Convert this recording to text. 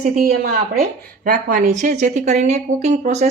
સીધી એમાં આપણે રાખવાની છે, જેથી કરીને કુકિંગ પ્રોસેસ.